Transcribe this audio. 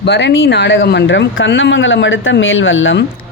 பரணி நாடக மன்றம், கண்ணமங்கலம் அடுத்த மேல்வல்லம்.